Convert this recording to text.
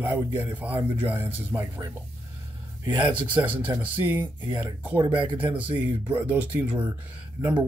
I would get if I'm the Giants is Mike Vrable. He had success in Tennessee. He had a quarterback in Tennessee. Those teams were number